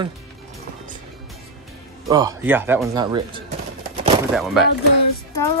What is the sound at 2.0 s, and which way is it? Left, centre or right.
Speech, centre.